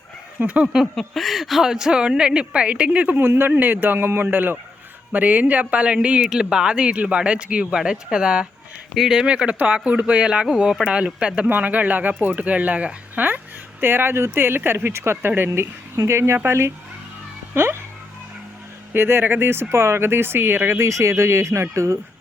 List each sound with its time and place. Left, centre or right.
0.3 s speech: right
0.9 s speech: centre; by 3.2 s right
3.2 s speech: right; by 9.2 s centre
9.2 s speech: centre
11.4 s speech: right
13.8 s speech: right
18.9 s speech: right